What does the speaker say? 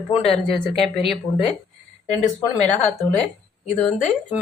பூண்டு அரிஞ்சு வச்சுருக்கேன், பெரிய பூண்டு. 2 ஸ்பூன் மிளகாத்தூள். இது வந்து